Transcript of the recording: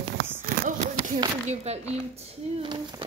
Oh, I can't forget about you too.